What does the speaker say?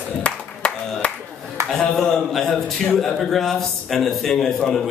I have two epigraphs and a thing I found on